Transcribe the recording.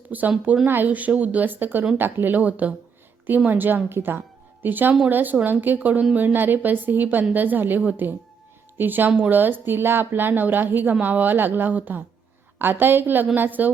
संपूर्ण आयुष्य उद्ध्वस्त करून टाकलेलं होतं. ती म्हणजे अंकिता. तिच्यामुळं सोळंकेकडून मिळणारे पैसेही बंद झाले होते. तिच्यामुळंच तिला आपला नवराही गमवावा लागला होता. आता एक लग्नाचं.